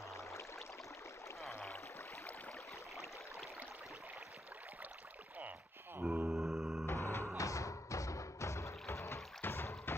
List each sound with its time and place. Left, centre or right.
0.1 s a sound: left
6.0 s mantra: right
6.3 s music: centre
6.9 s music: left
7.3 s music: left
9.4 s rowboat: left